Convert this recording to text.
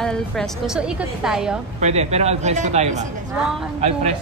Al fresco. So, ikot tayo. Pwede, pero al fresco tayo ba? One, two, Al fresco.